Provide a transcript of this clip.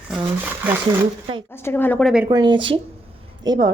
গাছের রুটটা, গাছটাকে ভালো করে বের করে নিয়েছি। এবার।